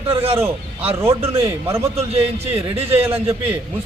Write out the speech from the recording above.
Collector గారు ఆ రోడ్డుని మరమ్మతులు చేయించి రెడీ చేయాలని చెప్పి.